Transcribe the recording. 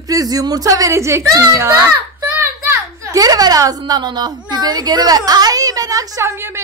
Sürpriz yumurta verecektim ya. Dur. Geri ver ağzından onu. Biberi geri ver. Ay ben akşam yemeği.